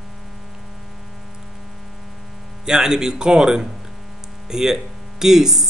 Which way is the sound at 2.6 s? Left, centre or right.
Centre.